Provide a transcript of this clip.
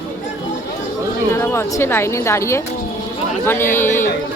এনারাও আছে লাইনে দাঁড়িয়ে, মানে।